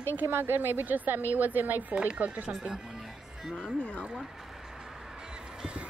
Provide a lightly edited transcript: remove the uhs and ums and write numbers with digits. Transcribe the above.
Everything came out good. Maybe just that meat wasn't like fully cooked or something. That one, yeah. Mami, agua.